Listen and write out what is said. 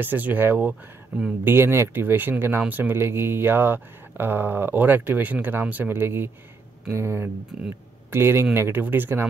जो है वो DNA activation के नाम से मिलेगी या और एक्टिवेशन के नाम से मिलेगी, क्लियरिंग नेगेटिविटीज़ के नाम।